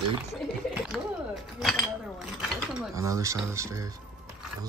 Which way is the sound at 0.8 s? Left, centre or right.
Centre.